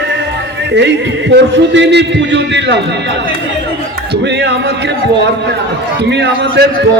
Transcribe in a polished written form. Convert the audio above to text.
এই পরশুদিনই পুজো দিলাম, তুমি আমাকে বর, তুমি আমাদের।